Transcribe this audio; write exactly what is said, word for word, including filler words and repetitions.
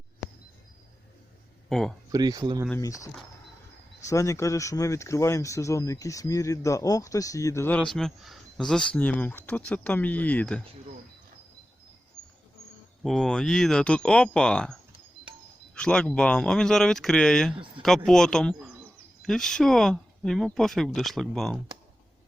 О, приїхали ми на місце. Саня каже, що ми відкриваємо сезон в якійсь мірі, да. О, хтось їде. Зараз ми заснімемо. Хто це там їде? О, їде, а тут опа! Шлагбаум. А він зараз відкриє капотом. І все. Йому пофіг буде шлагбаум.